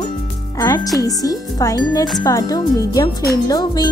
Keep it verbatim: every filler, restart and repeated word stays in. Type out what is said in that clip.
Add చేసి five minutes పాటు medium ఫ్లేమ్లో.